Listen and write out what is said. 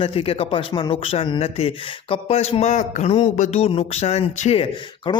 નથી કે કપાસમાં નુકસાન નથી. કપાસમાં ઘણું બધું નુકસાન છે. ઘણો.